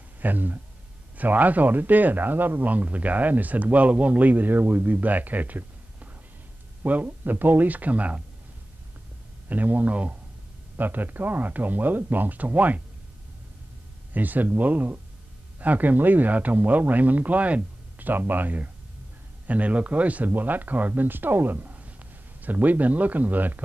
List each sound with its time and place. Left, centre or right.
0.2 s speech: right
9.5 s speech: right
14.1 s speech: right